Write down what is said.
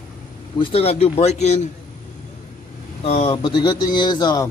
We still got to do braking. But the good thing is,